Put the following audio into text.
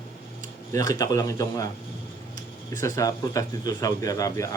Pinakita ko lang itong isa sa prutas dito sa Saudi Arabia.